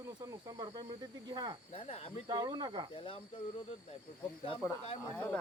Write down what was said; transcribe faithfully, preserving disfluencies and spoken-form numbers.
नुसार नुकसान भरपाई मिळते ती घ्या. नाही नाही, आम्ही टाळू नका. त्याला आमचा विरोधच नाही, पण फक्त आमचं काय म्हणणं.